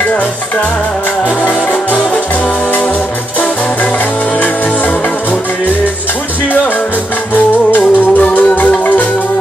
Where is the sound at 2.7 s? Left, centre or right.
Left.